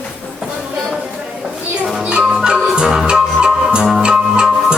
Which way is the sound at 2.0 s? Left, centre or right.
Right.